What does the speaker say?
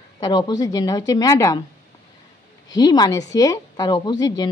তার opposite gender হচ্ছে madam. হি মানে সে, তার অপোজিট।